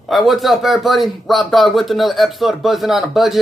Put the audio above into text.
All right, what's up, everybody? Rob Dog with another episode of Buzzin' on a Budget.